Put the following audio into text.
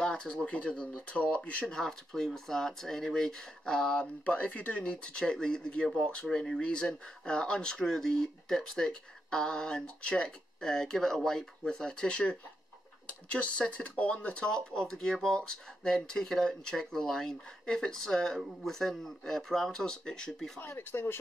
That is located on the top. You shouldn't have to play with that anyway, but if you do need to check the gearbox for any reason, unscrew the dipstick and check, give it a wipe with a tissue. Just sit it on the top of the gearbox, then take it out and check the line. If it's within parameters, it should be fine. Fire extinguisher.